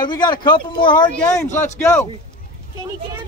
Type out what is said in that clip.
We got a couple more hard games. Let's go.